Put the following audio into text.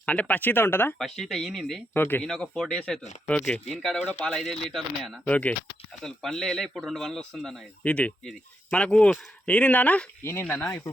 అంటే పచ్చిత ఉంటుందా? ఫస్ట్ అయితే ఈనింది. ఈయన ఒక 4 డేస్ అవుతుంది. దీని కాడ కూడా పాలు 5-5 లీటర్లు ఉన్నాయన్న. అసలు పనులే, ఇప్పుడు రెండు వన్లు వస్తుంది అన్న ఇది. ఇది. ఇది. మనకు ఈనిందానా? ఈనిందన్న ఇప్పుడు.